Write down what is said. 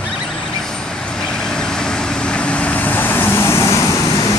(no speech)